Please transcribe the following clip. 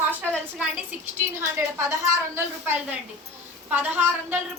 Cost తెలుసు అండి, 1600, 1600 రూపాయలదండి. 1600.